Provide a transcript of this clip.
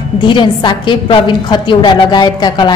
धीरेन साके, प्रवीण खतिवडा लगायतका कलाकार।